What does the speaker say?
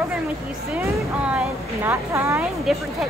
Program with you soon on knot tying, different techniques.